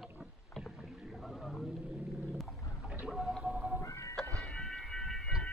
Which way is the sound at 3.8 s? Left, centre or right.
Left.